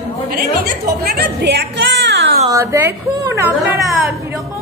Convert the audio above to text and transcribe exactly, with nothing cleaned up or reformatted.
আরে নিজের থোপনাটা দেখা, দেখুন আপনারা কিরকম।